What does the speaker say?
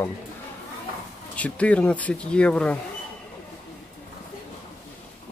14 евро.